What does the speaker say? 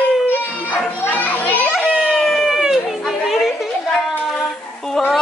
Yay! Wow!